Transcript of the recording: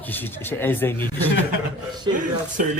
Kişi, şey, en zengin kişi. Söyle.